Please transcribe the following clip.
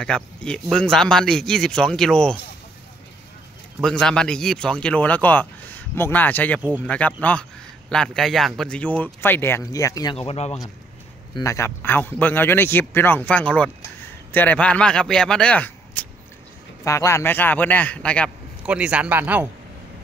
นะครับบึงสามพันอีก 22 กิโล บึงสามพันอีก 22 กิโล แล้วก็มุ่งหน้าชัยภูมินะครับเนาะร้านไก่ย่างเพิ่นสิอยู่ไฟแดงแยกอิหยังของเพิ่นว่าว่างั้นนะครับเอาเบิ่งเอาอยู่ในคลิปพี่น้องฟังเอารถเทื่อได้ผ่านมาครับแวะมาเด้อ ฝากร้านแม่ค้าเพิ่นแน่นะครับคนอีสานบ้านเฮา